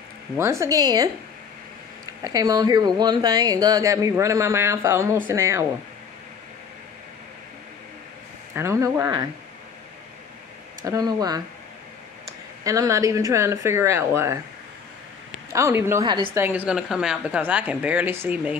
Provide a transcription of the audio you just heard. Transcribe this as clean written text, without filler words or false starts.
Once again, I came on here with one thing and God got me running my mouth for almost an hour. I don't know why. I don't know why. And I'm not even trying to figure out why. I don't even know how this thing is going to come out because I can barely see me.